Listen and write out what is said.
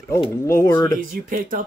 Oh, Lord. Jeez, you picked up